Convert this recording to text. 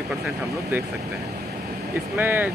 Percent हम लोग देख सकते हैं। इसमें।